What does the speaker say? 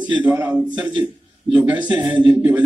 के द्वारा उत्सर्जित जो गैसें हैं, जिनकी वजह।